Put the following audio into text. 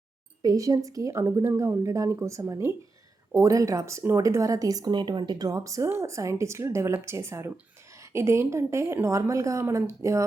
పేషెంట్స్కి అనుగుణంగా ఉండడాని కోసమని ఓరల్ డ్రాప్స్, నోటి ద్వారా తీసుకునేటువంటి డ్రాప్స్ సైంటిస్టులు డెవలప్ చేశారు. ఇదేంటంటే నార్మల్గా మనం